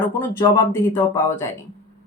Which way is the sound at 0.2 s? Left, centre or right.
Centre.